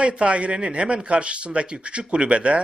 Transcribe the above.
Tahire'nin hemen karşısındaki küçük kulübede